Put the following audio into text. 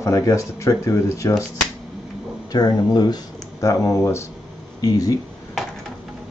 And I guess the trick to it is just tearing them loose. That one was easy.